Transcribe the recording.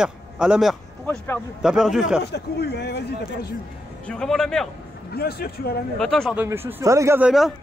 À la mer. Pourquoi j'ai perdu? T'as perdu, frère. T'as couru, allez, vas-y, t'as perdu. J'ai vraiment la mer. Bien sûr que tu vas à la mer. Attends, je leur donne mes chaussures. Ça les gars, vous allez bien?